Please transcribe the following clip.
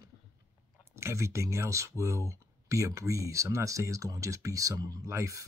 Everything else will be a breeze. I'm not saying it's going to just be some life.